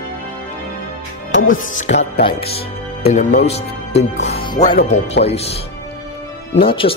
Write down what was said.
I'm with Scott Banks in the most incredible place, not just